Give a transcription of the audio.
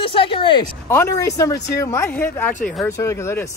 The second race. On to race number 2. My hip actually hurts really because I just